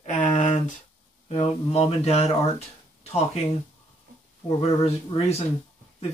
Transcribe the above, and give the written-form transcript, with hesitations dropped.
And, you know, mom and dad aren't talking for whatever reason.